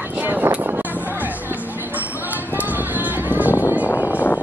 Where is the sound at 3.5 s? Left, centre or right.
Left.